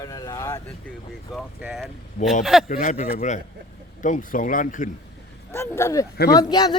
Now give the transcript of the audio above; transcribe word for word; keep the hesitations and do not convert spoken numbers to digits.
นั่นล่ะจะถืออีกสองแสน บ่เจ้านายเป็นไปบ่ได้ต้องสองล้านขึ้น ท่านท่าน ให้มัน หอมแก้ม.